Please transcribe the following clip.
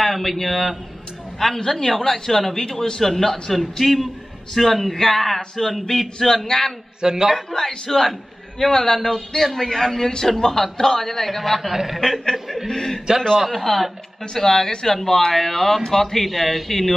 Mình ăn rất nhiều các loại sườn, ví dụ như sườn lợn, sườn chim, sườn gà, sườn vịt, sườn ngan, sườn ngỗng, các loại sườn. Nhưng mà lần đầu tiên mình ăn miếng sườn bò to như này các bạn. Chất đúng không? Thực sự là cái sườn bò này nó có thịt này, khi nướng.